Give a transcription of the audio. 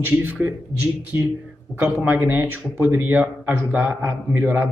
Científica de que o campo magnético poderia ajudar a melhorar.